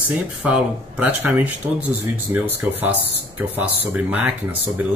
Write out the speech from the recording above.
Sempre falo, praticamente todos os vídeos meus que eu faço sobre máquinas, sobre